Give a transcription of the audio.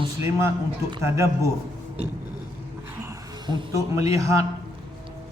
Muslimat untuk tadabbur, untuk melihat.